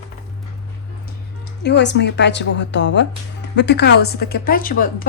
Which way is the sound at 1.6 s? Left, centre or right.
Left.